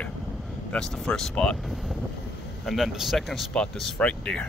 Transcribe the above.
That's the first spot. And then the second spot is right there.